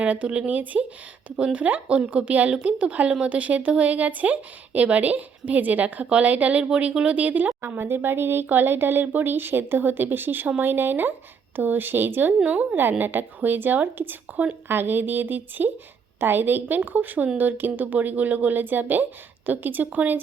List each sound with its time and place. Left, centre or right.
0.0 s speech: right
7.8 s a woman's voice: right